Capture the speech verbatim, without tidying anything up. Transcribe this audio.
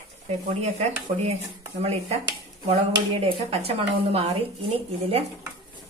പൊടിയൊക്കെ പൊടി നമ്മളിട്ട മുളക് പൊടിയുടെയൊക്കെ പച്ചമണമൊന്ന് മാറി. ഇനി ഇതിൽ